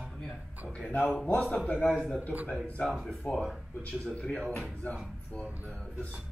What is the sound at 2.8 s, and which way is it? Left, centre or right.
Speech, centre.